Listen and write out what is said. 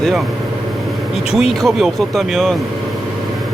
이 종이컵이 없었다면.